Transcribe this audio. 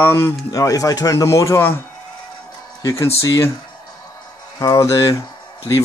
Now if I turn the motor, you can see how the lever.